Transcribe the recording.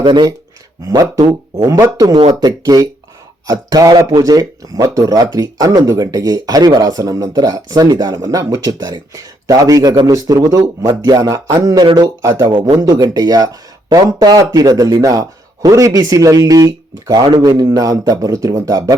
ಆರಾಧನೆ ಮತ್ತು 9:30ಕ್ಕೆ ಅತ್ತಾಳ ಪೂಜೆ ಮತ್ತು ರಾತ್ರಿ 11 ಗಂಟೆಗೆ ಹರಿವರಾಸನಂ ನಂತರ ಸನ್ನಿಧಾನವನ್ನು ಮುಚ್ಚುತ್ತಾರೆ. ತಾವೀಗ ಗಮನಿಸುತ್ತಿರುವುದು ಮಧ್ಯಾಹ್ನ 12 ಅಥವಾ 1 ಗಂಟೆಯ ಪಂಪಾ ತೀರದಲ್ಲಿನ ಹುರಿ ಬಿಸಿಲಲ್ಲಿ ಕಾಣುವೆ ನಿನ್ನ ಅಂತ ಬರುತ್ತಿರುವಂತಹ.